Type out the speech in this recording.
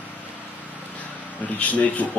Річницю.